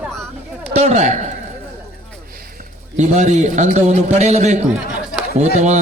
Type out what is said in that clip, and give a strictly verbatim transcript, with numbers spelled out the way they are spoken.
Third raid. ಈ ಬಾರಿ ಅಂಕವನ್ನು ಪಡೆಯಲೇಬೇಕು. ಉತ್ತಮ.